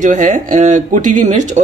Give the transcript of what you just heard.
जो है कूटी हुई मिर्च।